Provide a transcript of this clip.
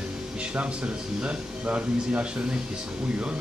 İşlem sırasında verdiğimiz ilaçların etkisi uyuyor.